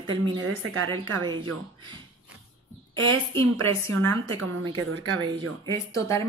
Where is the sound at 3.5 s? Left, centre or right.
Centre.